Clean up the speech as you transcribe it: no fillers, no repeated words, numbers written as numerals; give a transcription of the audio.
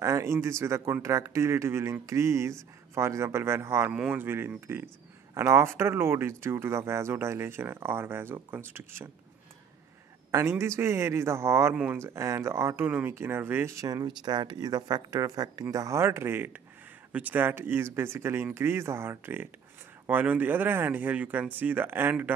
And in this way the contractility will increase, for example when hormones will increase. And afterload is due to the vasodilation or vasoconstriction. And in this way here is the hormones and the autonomic innervation, which that is the factor affecting the heart rate, which that is basically increase the heart rate. While on the other hand here you can see the end